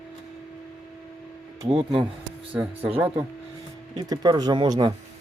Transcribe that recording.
Плотно все зажато. І тепер вже можна.